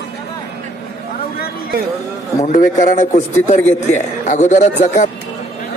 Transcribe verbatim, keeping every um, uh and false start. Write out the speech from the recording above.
मुंडवेकरांना कुस्ती तर घेतली आहे अगोदरच जका.